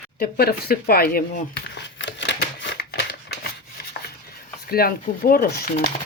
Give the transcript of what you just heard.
Тепер всипаємо склянку борошна.